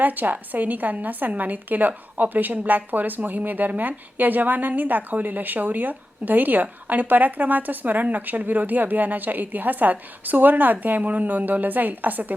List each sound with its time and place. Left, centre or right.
0.0 s a woman's voice: right